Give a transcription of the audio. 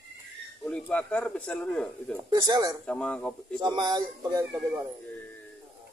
Uli bakar bestseller ya itu. Bestseller. Sama kopi itu. Sama toge goreng.